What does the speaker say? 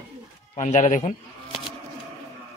পাঞ্জাটা দেখুন।